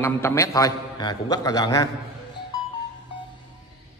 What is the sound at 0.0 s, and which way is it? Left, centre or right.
A man's voice, centre.